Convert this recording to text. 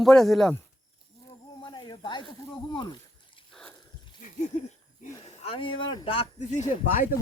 পড়েছিলাম। মানে ভাই তো পুরো ঘুমানো। আমি এবার ডাকতেছি, সে ভাই তো।